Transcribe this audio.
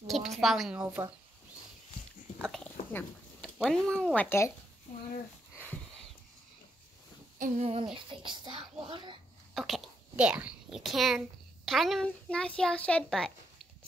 Keeps falling over. Okay, now one more water. Water. And let me fix that water. Okay, there. You can kind of not see our shed, but